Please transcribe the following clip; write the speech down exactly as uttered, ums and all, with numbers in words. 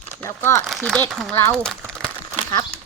แล้วก็ทีเด็ดของเรา นะครับ